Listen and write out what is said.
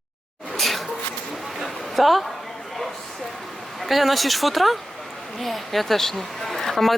Co? Kasia, nosisz futro? Nie. Ja też nie. A